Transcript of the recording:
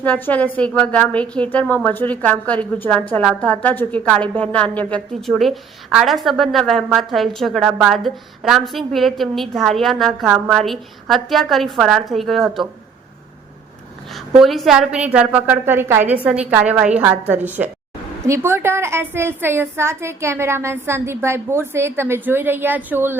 છે અને સેગવા ગામે ખેતરમાં મજૂરી કામ કરી ગુજરાન ચલાવતા હતા. જોકે કાળીબહેનના અન્ય વ્યક્તિ જોડે આડા સંબંધના વહેમમાં થયેલ ઝઘડા બાદ રામસિંહ ભીલે તેમની ધારિયાના ઘા મારી હત્યા કરી ફરાર થઈ ગયો હતો. પોલીસે આરોપીની ધરપકડ કરી કાયદેસરની કાર્યવાહી હાથ ધરી છે. રિપોર્ટર એસએલ સૈયદ સાથે કેમેરામેન સંદીપભાઈ બોરસે. તમે જોઈ રહ્યા છો.